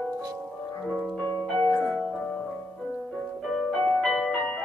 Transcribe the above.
(no speech)